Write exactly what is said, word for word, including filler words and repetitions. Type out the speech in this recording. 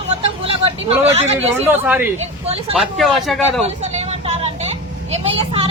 మొత్తం కూలగొట్టి కూలగొట్టి ఇది రెండోసారి. బతికే వశ కాదు. పోలీసులు ఏమంటారంటే ఎమ్మెల్యే సార్.